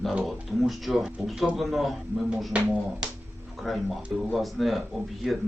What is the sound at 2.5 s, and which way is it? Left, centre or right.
Speech, centre.